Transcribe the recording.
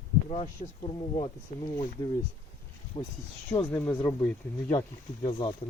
Краще сформуватися. Ну ось дивись. Ось що з ними зробити? Ну як їх підв'язати?